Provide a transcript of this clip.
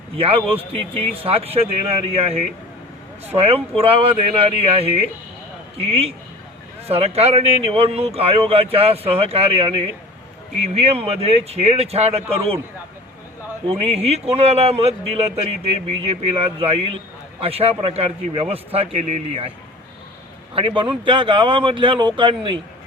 या गोष्टीची साक्ष देणारी आहे, स्वयंपुरावा देणारी आहे की सरकारने निवडणूक आयोगाच्या सहकार्याने EVMमध्ये छेडछाड करून कोणीही कोणाला मत दिलं तरी ते BJPला जाईल अशा प्रकारची व्यवस्था केलेली आहे. आणि म्हणून त्या गावामधल्या लोकांनी.